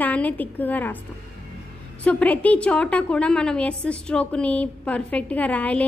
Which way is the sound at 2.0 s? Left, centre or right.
Centre.